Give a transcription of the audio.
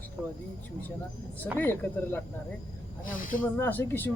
राष्ट्रवादी, शिवसेना सगळे एकत्र लढणार आहे. आणि आमचं म्हणणं असं की.